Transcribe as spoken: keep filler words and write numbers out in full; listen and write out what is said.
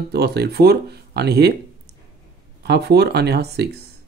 तो असेल फोर आणि हे हा फोर आणि हा सिक्स.